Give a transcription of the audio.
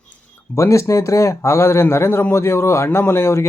ಬನ್ನಿ ಸ್ನೇಹಿತರೆ, ಹಾಗಾದರೆ ನರೇಂದ್ರ ಮೋದಿ ಅವರು ಅಣ್ಣಾಮಲೈ ಅವರಿಗೆ.